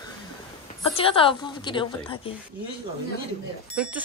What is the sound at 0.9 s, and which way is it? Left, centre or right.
A woman's voice, centre.